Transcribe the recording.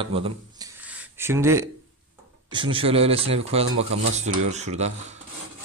Atmadım. Şimdi şunu şöyle öylesine bir koyalım bakalım nasıl duruyor şurada.